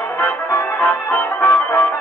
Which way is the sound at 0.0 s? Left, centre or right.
Left.